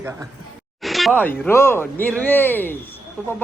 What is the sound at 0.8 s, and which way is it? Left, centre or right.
Speech, centre.